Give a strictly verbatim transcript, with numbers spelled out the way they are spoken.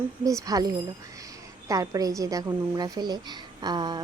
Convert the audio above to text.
বেশ ভালোই হলো। তারপরে এই যে দেখো নোংরা ফেলে।